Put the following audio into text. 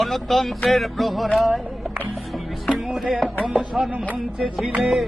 গণতন্ত্রের প্রহরায় সিমুরের অনশন মঞ্চে ছিলে।